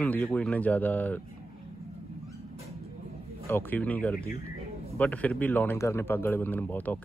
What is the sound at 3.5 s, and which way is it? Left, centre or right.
A man's voice, centre.